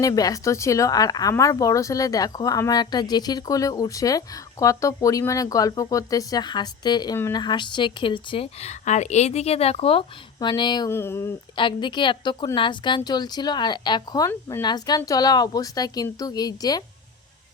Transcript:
ব্যস্ত ছিল। আর আমার বড় ছেলে দেখো আমার একটা জেঠির কোলে উঠে কত পরিমাণে গল্প করতেছে, হাসতে মানে হাসছে, খেলছে। আর এইদিকে দেখো মানে একদিকে এতক্ষণ নাচ গান চলছিল, আর এখন নাচ গান চলা অবস্থায় কিন্তু এই যে।